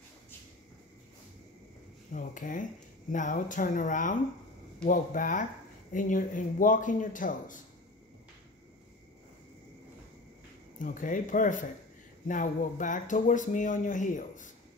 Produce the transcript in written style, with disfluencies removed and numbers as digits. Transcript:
Okay, now turn around, walk back, and walk in your toes. Okay, perfect. Now walk back towards me on your heels.